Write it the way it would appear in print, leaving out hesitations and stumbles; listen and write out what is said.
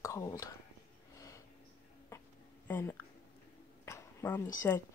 Cold. And Mommy said.